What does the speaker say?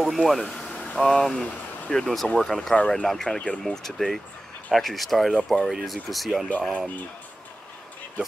Good morning. Here doing some work on the car right now. I'm trying to get it moved today. I actually started up already, as you can see on the